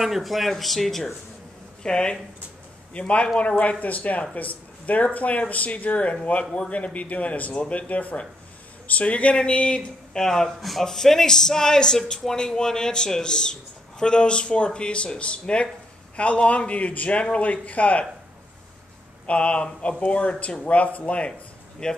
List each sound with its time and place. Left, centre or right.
0.0 s speech: centre
1.8 s a man's voice: centre
19.2 s speech: left
21.3 s a sound: centre